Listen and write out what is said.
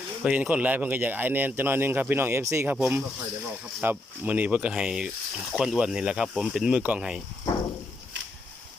พอเห็นคนหลายเพิ่นก็อยากอายแน่จักหน่อยหนึงครับพี่น้อง FC ครับผม ครับมื้อนี้เพิ่นก็ให้คนอ้วนนี่แหละครับ ผมเป็นมือกล้องให้